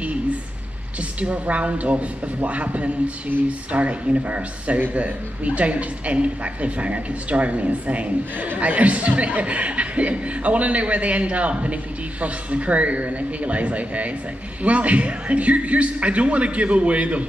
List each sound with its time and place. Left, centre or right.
1.2 s speech: right